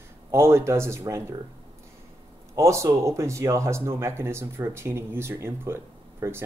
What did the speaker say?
All it does is render. Also, OpenGL has no mechanism for obtaining user input. For example,